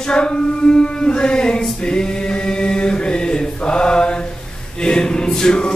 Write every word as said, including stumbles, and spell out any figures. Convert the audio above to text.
Trembling spirit fly into.